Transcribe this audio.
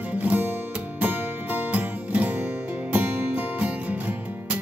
(no speech)